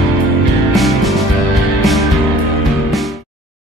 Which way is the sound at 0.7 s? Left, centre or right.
Centre.